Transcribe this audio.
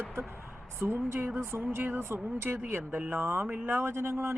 Zoom ചെയ്ത് zoom ചെയ്ത് zoom ചെയ്ത് എന്തെല്ലാം എല്ലാ വചനങ്ങളാണ്.